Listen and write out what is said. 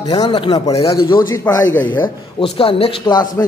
ध्यान रखना पड़ेगा कि जो चीज़ पढ़ाई गई है उसका नेक्स्ट क्लास में।